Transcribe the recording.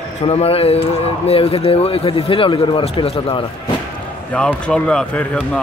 Svona maður, miðað við hvernig fyrri hálfleikurinn var að spilast allavega. Já, klárlega, þeir hérna.